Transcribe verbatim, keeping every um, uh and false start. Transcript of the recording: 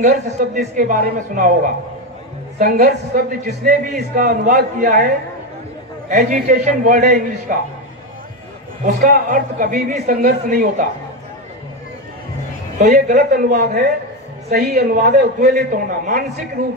संघर्ष शब्द इसके बारे में सुना होगा। संघर्ष शब्द जिसने भी इसका अनुवाद किया है, एजिटेशन वर्ड है इंग्लिश का, उसका अर्थ कभी भी संघर्ष नहीं होता। तो ये गलत अनुवाद है, सही अनुवाद है उद्वेलित होना, मानसिक रूप।